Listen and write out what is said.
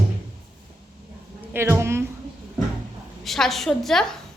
এরকম সাজসজ্জা।